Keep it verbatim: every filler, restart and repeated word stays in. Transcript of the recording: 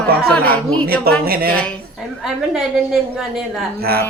กองสลากหมุนให้ตรงให้แน่ ไอ้ไอ้มันได้เน้นๆว่านี่ล่ะ ครับ